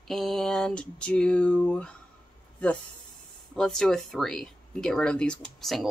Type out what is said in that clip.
And do the, let's do a 3. Get rid of these